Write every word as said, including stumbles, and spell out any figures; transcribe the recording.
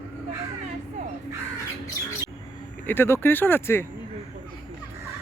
এটা দক্ষিণেশ্বর আছে।